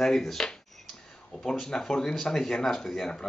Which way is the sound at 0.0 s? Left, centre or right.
Centre.